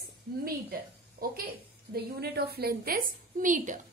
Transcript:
Meter. Okay, the unit of length is meter.